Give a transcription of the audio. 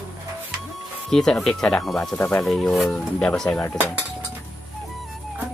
के चाहिँ अपेक्षा राख्नु भएको छ तपाईँले यो व्यवसायबाट चाहिँ?